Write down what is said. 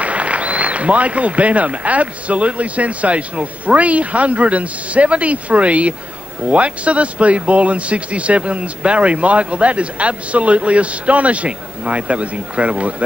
Michael Benham, absolutely sensational. 373 whacks of the speedball in 60 seconds. Barry Michael, that is absolutely astonishing. Mate, that was incredible.